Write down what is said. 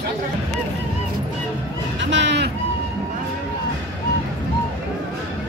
Ama.